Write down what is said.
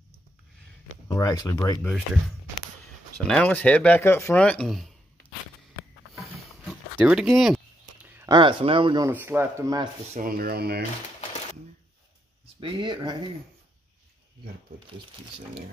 Or actually brake booster. So now let's head back up front and do it again. All right, so now we're going to slap the master cylinder on there. This be it right here. You got to put this piece in there.